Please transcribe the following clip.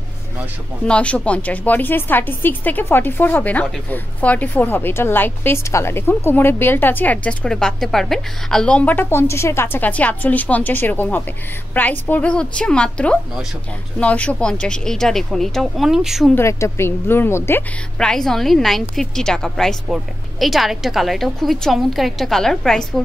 950। 950। Body size 36 থেকে 44 হবে না? 44। 44 হবে। এটা light paste colour, দেখুন কোমরে বেল্ট আছে, অ্যাডজাস্ট করে বাঁধতে পারবেন। আর লম্বাটা 50-এর কাছাকাছি, 48-50 এরকম হবে। প্রাইস পড়বে হচ্ছে মাত্র 950। 950। এইটা দেখুন, এটা অনেক সুন্দর একটা প্রিন্ট ব্লুর মধ্যে, প্রাইস অনলি 950 টাকা প্রাইস পড়বে। এইটা আরেকটা কালার, এটাও খুবই চমৎকার একটা কালার, প্রাইস পড়বে।